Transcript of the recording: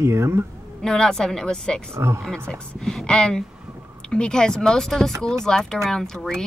p.m.? No, not 7. It was 6. Oh. I meant 6. And because most of the schools left around 3.